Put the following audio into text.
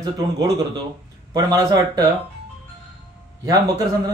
तोंड गोड करतो. पण मला असं वाटतं ह्या मकर संक्रांत.